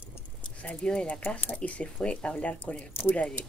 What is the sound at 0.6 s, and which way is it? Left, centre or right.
Speech, left.